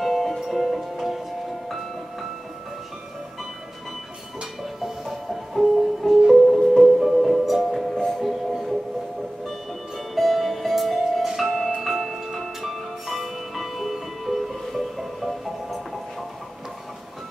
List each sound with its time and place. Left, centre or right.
0.0 s music: centre
4.4 s music: centre
7.9 s music: centre
8.2 s music: centre